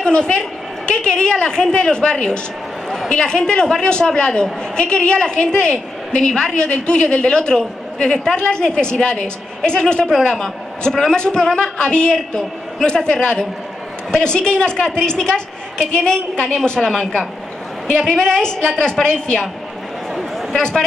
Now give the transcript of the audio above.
Conocer qué quería la gente de los barrios. Y la gente de los barrios ha hablado. ¿Qué quería la gente de mi barrio, del tuyo, del del otro? Detectar las necesidades. Ese es nuestro programa. Nuestro programa es un programa abierto, no está cerrado. Pero sí que hay unas características que tienen Ganemos Salamanca. Y la primera es la transparencia. Transparencia.